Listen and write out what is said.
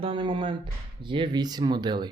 Даний момент є 8 моделей.